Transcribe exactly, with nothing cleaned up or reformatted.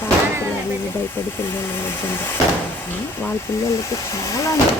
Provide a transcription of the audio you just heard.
అవి ఇవి భయపడి పిల్లలు వద్దని చెప్తారు. వాళ్ళ పిల్లలకి చాలా అంటే.